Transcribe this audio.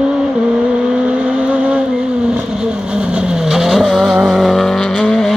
(no speech)